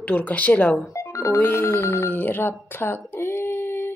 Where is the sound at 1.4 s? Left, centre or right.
Left.